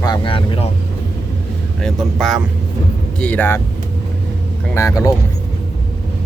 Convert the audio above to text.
ภาพงานพี่น้อง อันนี้ต้นปาล์ม จี้ดาก ข้างหน้าก็ล่ม